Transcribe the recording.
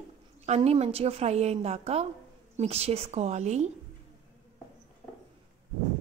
అన్నీ మంచిగా ఫ్రై అయిన దాకా మిక్స్ చేసుకోవాలి.